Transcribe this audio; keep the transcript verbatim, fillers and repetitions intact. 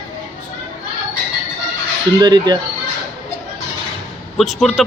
सुंदररित्या उत्स्फूर्त.